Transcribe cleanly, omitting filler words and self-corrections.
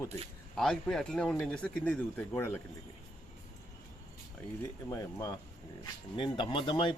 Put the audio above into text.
ఆగిపోతాయి. ఆగిపోయి అట్లనే ఉండి ఏం చేస్తే కిందికి దిగుతాయి గోడల కిందికి. ఇది మా నేను దమ్మ దమ్మ.